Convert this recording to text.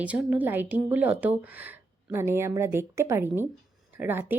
জন্য লাইটিংগুলো অত মানে আমরা দেখতে পারিনি। রাতে।